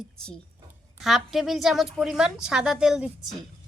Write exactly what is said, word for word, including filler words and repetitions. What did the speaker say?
দিচ্ছি। Half table চামচ পরিমাণ সাদা তেল দিচ্ছি।